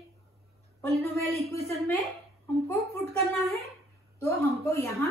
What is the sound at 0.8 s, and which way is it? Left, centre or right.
Speech, right.